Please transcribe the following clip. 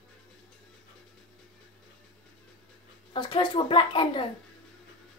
I was close to a black endo.